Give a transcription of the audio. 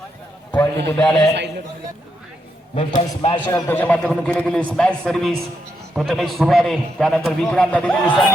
Point इथे मिळालाय. Left hand smasher, त्याच्या माध्यमातून केली गेली स्मॅश सर्व्हिस. प्रथमेश सुवारे, त्यानंतर विक्रांतला दिलेली संधी.